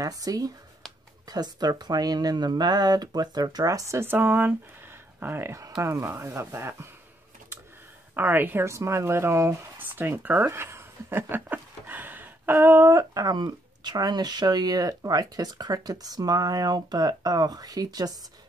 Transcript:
Messy because they're playing in the mud with their dresses on. I don't know, I love that. All right, here's my little stinker. Oh, I'm trying to show you like his crooked smile, but oh, he just